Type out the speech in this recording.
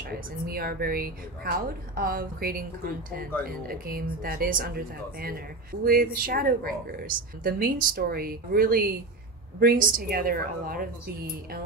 And we are very proud of creating content and a game that is under that banner. With Shadowbringers, the main story really brings together a lot of the